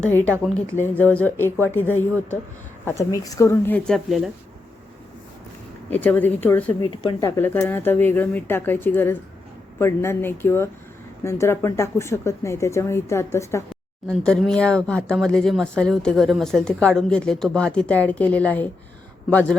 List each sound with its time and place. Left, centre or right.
0.0 s speech: centre
3.2 s speech: centre
5.9 s speech: centre
6.9 s speech: left
7.3 s speech: centre